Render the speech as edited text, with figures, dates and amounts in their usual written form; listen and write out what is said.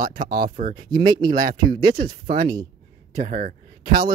To offer. You make me laugh too. This is funny to her.